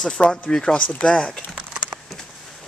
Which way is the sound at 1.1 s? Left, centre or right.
Centre.